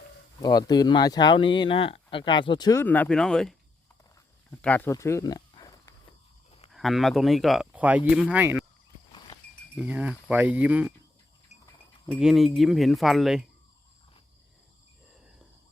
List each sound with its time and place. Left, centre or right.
0.4 s speech: centre
4.6 s speech: centre
6.7 s speech: centre
9.1 s livestock: centre
9.7 s speech: centre
12.2 s speech: centre